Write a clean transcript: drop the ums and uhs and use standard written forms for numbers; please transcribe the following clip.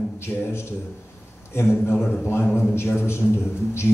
Jazz to Emmett Miller to Blind Lemon Jefferson to G.